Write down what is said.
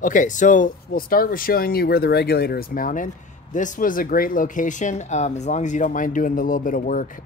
Okay, so we'll start with showing you where the regulator is mounted. This was a great location, as long as you don't mind doing a little bit of work.